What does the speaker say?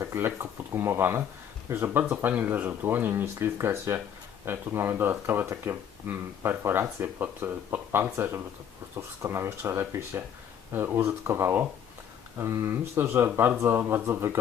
Tak lekko podgumowane, także bardzo fajnie leży w dłoni, nie ślizga się. Tu mamy dodatkowe takie perforacje pod palce, żeby to po prostu wszystko nam jeszcze lepiej się użytkowało. Myślę, że bardzo, bardzo wygodne.